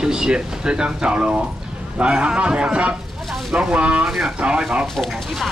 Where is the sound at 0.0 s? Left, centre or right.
Centre.